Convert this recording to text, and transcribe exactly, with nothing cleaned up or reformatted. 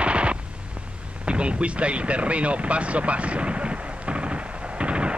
Si conquista il terreno passo passo.